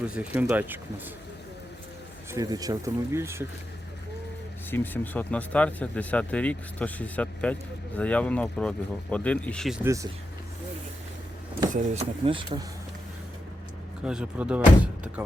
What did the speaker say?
Друзі, Hyundaiчик у нас. Слідуючий автомобільчик. 7700 на старті, 10 рік, 165 заявленого пробігу, 1,6 дизель. Сервісна книжка. Каже продавець, така.